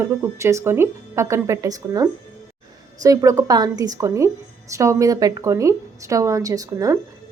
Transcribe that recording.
వరకు కుక్ చేసుకొని పక్కన పెట్టేసుకుందాం. సో ఇప్పుడు ఒక పాన్ తీసుకొని స్టవ్ మీద పెట్టుకొని స్టవ్ ఆన్ చేసుకుందాం.